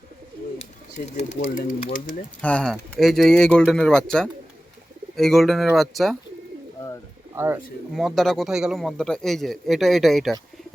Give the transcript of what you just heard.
সে যে golden ball দিলে। হ্যাঁ হ্যাঁ, এই যে এই গোল্ডেনের বাচ্চা, এই গোল্ডেনের বাচ্চা। আর মদ্দাটা কোথায় গেল? মদ্দাটা এই যে এটা, এটা, এটা।